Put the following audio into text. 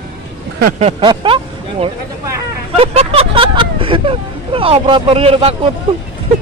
Operatornya udah takut.